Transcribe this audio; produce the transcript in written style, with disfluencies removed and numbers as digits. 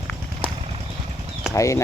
ไถ